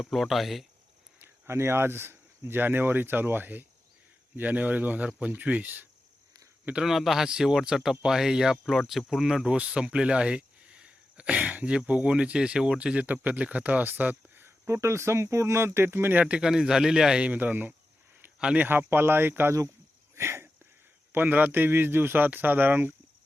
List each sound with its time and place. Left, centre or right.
0.0 s speech: centre
1.2 s speech: right
6.7 s a man's voice: centre
9.4 s speech: centre
13.1 s speech: right
14.7 s speech: right
16.1 s a man's voice: centre
17.3 s speech: right
20.1 s wheeze: right
21.1 s speech: right